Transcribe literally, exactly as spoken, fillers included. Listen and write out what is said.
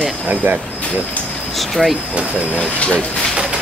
I got you. Yep. Straight. Okay, now straight.